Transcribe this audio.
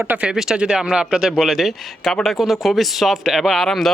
ফেব্রিক্সটা যদি আমরা আপনাদের বলে দিই, কাপড়টা কিন্তু খুবই সফট এবং আরামদায়ক।